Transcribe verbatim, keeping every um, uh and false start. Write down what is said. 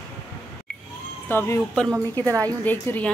तो अभी ऊपर मम्मी की तरह आई हूँ, देखती हूँ।